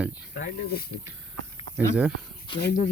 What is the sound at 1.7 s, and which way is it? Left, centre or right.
Speech, centre.